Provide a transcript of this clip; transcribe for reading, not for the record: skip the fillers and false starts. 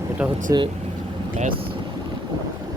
এটা হচ্ছে মেস।